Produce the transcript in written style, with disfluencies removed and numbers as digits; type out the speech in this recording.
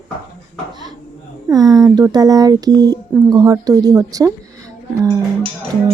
দোতলা আর কি ঘর তৈরি হচ্ছে। তো।